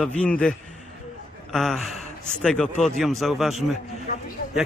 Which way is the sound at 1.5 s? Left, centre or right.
Centre.